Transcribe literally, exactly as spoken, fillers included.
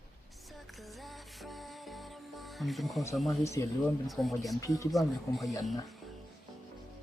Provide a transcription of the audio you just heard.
มันเป็นความสามารถพิเศษหรือว่ามันเป็นความขยัน พี่คิดว่ามันเป็นความขยันนะ